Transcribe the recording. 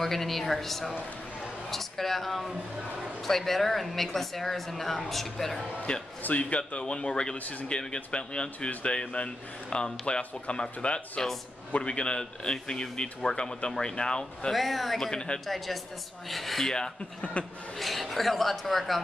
We're going to need her, so just got to play better and make less errors and shoot better. Yeah, so you've got the one more regular season game against Bentley on Tuesday, and then playoffs will come after that. So Yes. What are we going to, anything you need to work on with them right now? Well, I got to digest this one. Yeah. We got a lot to work on.